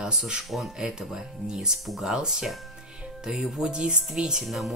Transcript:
Раз уж он этого не испугался, то его действительно.